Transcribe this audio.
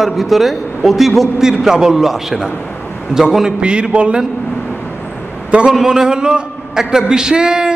ভিতরে অতিভক্তির প্রাবল্য আসে না। যখন পীর বললেন তখন মনে হলো একটা বিশেষ।